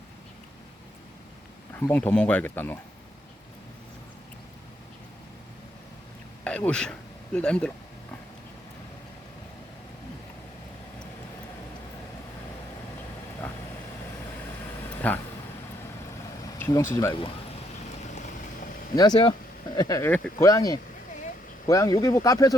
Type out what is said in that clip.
한 번 더 먹어야겠다, 너. 아이고, 씨. 힘들다, 힘들어. 자, 신경 쓰지 말고. 안녕하세요. 고양이. 고양이, 여기 뭐 카페에서.